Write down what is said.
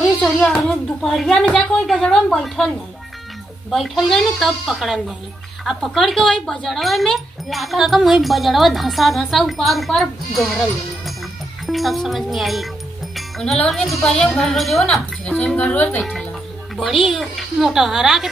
चोरिया अरे दोपहरिया में जाके वही बजड़वा में बैठल जाए, बैठल जाए ना तब पकड़ल जाए। आ पकड़ के वही बजड़वा में लाका कम वही बजड़वा धसा धसा उपार उपार गहरल जाए, तब समझ में आई। उन्हें लोगन के दोपहरिया में घर रोज हो ना पूछले, स्वयं घर रोज बैठल। बड़ी मोटहरा के।